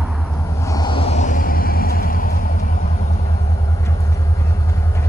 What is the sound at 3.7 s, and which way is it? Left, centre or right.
Vehicle, centre.